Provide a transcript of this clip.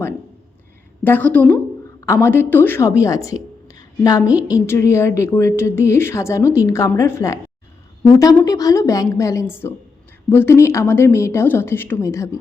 দেখো তনু, আমাদের তো সবই আছে। নামে ইন্টেরিয়ার ডেকোরেটর দিয়ে সাজানো 3 কামরার ফ্ল্যাট, মোটামুটি ভালো ব্যাংক ব্যালেন্সও। বলতে নেই আমাদের মেয়েটাও যথেষ্ট মেধাবী।